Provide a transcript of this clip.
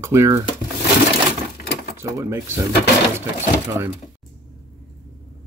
Clear. So it makes sense. It does take some time.